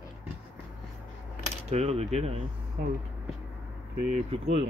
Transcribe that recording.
T'as l'air de galérer, hein. Prends l'autre. C'est plus gros.